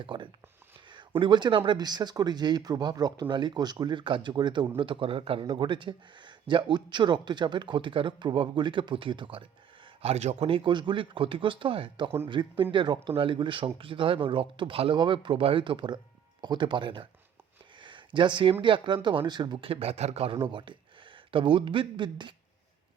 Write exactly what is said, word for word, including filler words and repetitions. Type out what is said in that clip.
করেন। উনি বলছেন, আমরা বিশ্বাস করি যে এই প্রভাব রক্তনালী কোষগুলির কার্যকারিতা উন্নত করার কারণে ঘটেছে, যা উচ্চ রক্তচাপের ক্ষতিকারক প্রভাবগুলিকে প্রতিহত করে। আর যখন এই কোষগুলি ক্ষতিগ্রস্ত হয়, তখন হৃৎপিণ্ডের রক্তনালীগুলি সংকুচিত হয় এবং রক্ত ভালোভাবে প্রবাহিত হতে পারে না, যা সিএমডি আক্রান্ত মানুষের বুকে ব্যথার কারণও বটে। তবে উদ্ভিদ বৃদ্ধি।